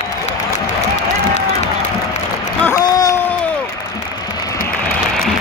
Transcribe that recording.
Oh!